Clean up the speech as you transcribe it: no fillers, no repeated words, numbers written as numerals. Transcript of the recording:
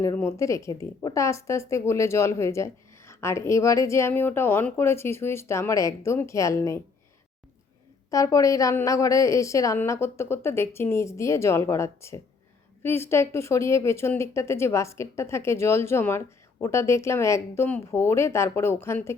মধ্যে রেখে দিই, ওটা আস্তে আস্তে গলে জল হয়ে যায়। আর এবারে যে আমি ওটা অন করেছি সুইচটা, আমার একদম খেয়াল নেই। তারপর এই রান্নাঘরে এসে রান্না করতে করতে দেখছি নিচ দিয়ে জল গড়াচ্ছে। ফ্রিজটা একটু সরিয়ে পেছন দিকটাতে যে বাস্কেটটা থাকে জল জমার, ওটা দেখলাম একদম ভরে, তারপরে ওখান থেকে।